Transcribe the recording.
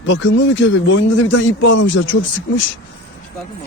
Bakımlı bir köpek. Boynunda da bir tane ip bağlamışlar. Çok sıkmış.